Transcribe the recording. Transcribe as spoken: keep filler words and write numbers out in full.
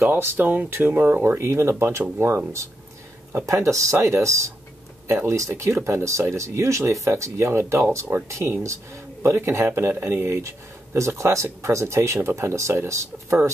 Gallstone, tumor, or even a bunch of worms. Appendicitis, at least acute appendicitis, usually affects young adults or teens, but it can happen at any age. There's a classic presentation of appendicitis. First,